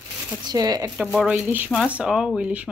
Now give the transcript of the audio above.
হচ্ছে একটা বড় ইলিশ মাছ, ও ইলিশ।